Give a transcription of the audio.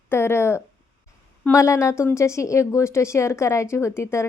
तर मला ना तुमच्याशी एक गोष्ट शेअर करायची होती. तर.